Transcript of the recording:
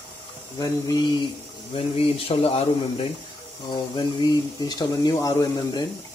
When we install the RO membrane, when we install a new RO membrane,